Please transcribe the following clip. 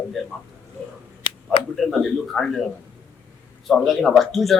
ಒಂದೇ ಮಾತ್ರ. ಅದು ಬಿಟ್ಟರೆ ನಾನು ಎಲ್ಲೂ ಕಾಣಲಿಲ್ಲ ನನಗೆ. ಸೊ ಹಂಗಾಗಿ ನಾವು ಅಷ್ಟು ಜನ.